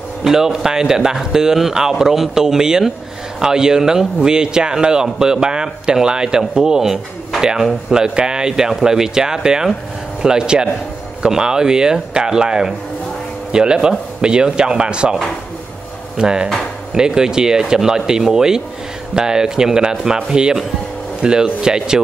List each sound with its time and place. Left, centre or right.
0.2 s a man's voice: centre
16.2 s a man's voice: centre